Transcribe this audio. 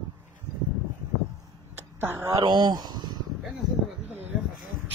Está raro. Apenas ese ratito lo había pasado.